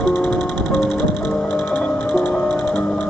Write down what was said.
(no speech)